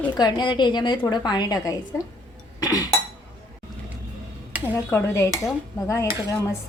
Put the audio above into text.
हे करण्यासाठी ह्याच्यामध्ये थोडं पाणी टाकायचं, याला कडू द्यायचं. बघा, हे सगळं मस्त.